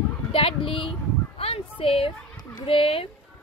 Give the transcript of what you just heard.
Deadly, unsafe, grave.